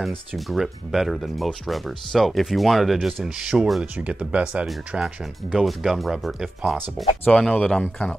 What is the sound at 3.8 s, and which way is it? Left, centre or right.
Speech, right.